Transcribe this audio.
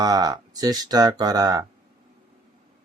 চেষ্টা করা।